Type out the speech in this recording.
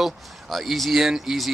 Easy in, easy